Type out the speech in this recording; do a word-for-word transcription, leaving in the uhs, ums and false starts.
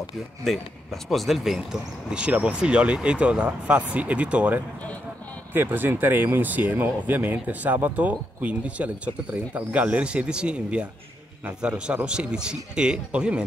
Copie de La Sposa del Vento di Sheila Bonfiglioli, edito da Fazi Editore, che presenteremo insieme ovviamente sabato quindici alle diciotto e trenta al Gallery sedici in via Nazario Saro sedici e ovviamente.